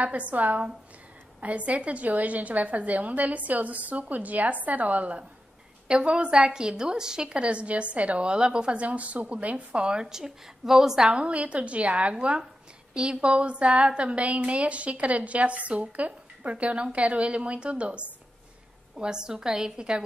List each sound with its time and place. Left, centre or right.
0.0 s a woman's voice: right
5.9 s a woman's voice: centre